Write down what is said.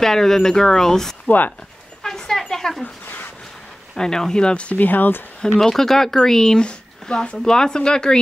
Better than the girls. What? I sat down. I know, he loves to be held. And Mocha got green. Blossom. Blossom got green.